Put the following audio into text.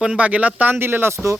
पण बागेला ताण दिलेला असतो.